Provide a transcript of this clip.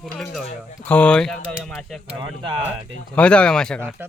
खय खय जाऊया माशा का?